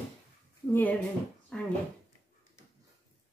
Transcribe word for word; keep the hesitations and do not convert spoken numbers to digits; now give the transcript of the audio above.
Nie wiem, ani.